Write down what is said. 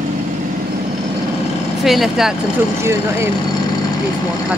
Feeling left out 'cause I'm talking to you and not him. He's more.